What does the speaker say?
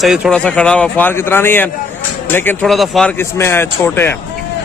सही थोड़ा सा खड़ा हुआ, फार्क इतना नहीं है लेकिन थोड़ा सा फार्क इसमें है, छोटे हैं।